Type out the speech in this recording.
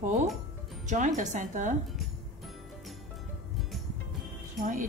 Hold, join the center, join it.